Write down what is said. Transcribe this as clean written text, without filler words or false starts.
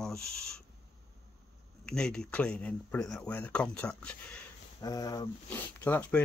Was needed cleaning, put it that way, the contact. So that's been